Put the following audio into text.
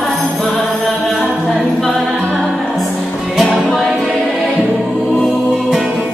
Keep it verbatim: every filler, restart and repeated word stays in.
Alma la abraza en palabras de agua y de luz.